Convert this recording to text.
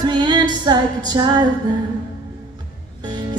Me in just like a child now.